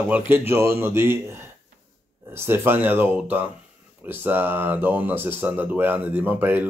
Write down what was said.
Qualche giorno di Stefania Rota, questa donna 62 anni di Mapello,